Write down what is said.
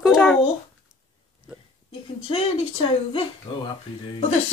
Go down. Or you can turn it over. Oh, happy days. Other